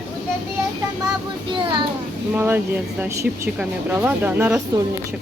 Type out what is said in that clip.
Вот это я сама выбирала. Молодец, да, щипчиками брала, да, на рассольничек.